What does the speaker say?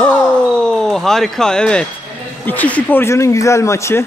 Oo, harika, evet. İki sporcunun güzel maçı.